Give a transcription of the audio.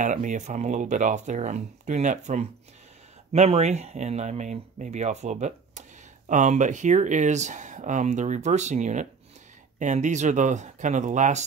At me if I'm a little bit off there. I'm doing that from memory, and I may be off a little bit. But here is the reversing unit, and these are the kind of the last